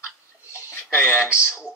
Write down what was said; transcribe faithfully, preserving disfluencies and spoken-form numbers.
Hey, X.